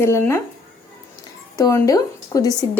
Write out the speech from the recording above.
ತೊಗೊಂಡು ಕುದಿಸಿದ್ದೆ.